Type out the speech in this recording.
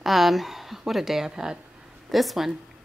What a day I've had. This one.